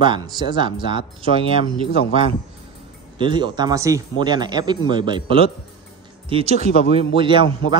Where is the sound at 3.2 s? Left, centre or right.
Centre.